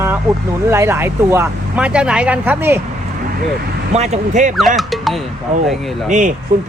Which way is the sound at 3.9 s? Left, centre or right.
Right.